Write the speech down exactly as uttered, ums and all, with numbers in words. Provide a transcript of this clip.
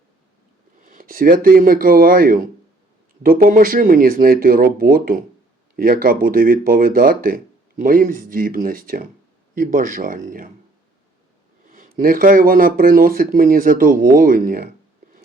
Святий Миколаю, допоможи мені знайти роботу, яка буде відповідати моїм здібностям і бажанням. Нехай вона приносить мені задоволення.